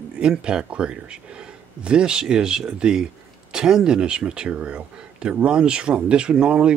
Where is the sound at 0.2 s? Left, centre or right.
Centre.